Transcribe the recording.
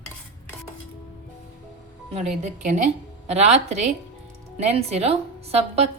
ನೋಡಿ, ಇದಕ್ಕೇ ರಾತ್ರಿ ನೆನೆಸಿರೋ ಸಬ್ಬಕ್ಕಿ.